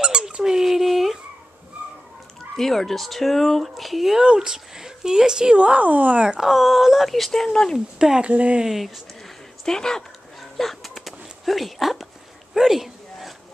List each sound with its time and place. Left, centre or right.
0.0 s dog: centre
2.5 s speech: centre
4.2 s speech: centre; by 6.2 s right
6.2 s speech: centre
7.4 s speech: centre
8.0 s speech: centre
8.3 s speech: right
8.6 s speech: centre
9.7 s speech: centre
10.6 s dog: centre
12.5 s a sound: centre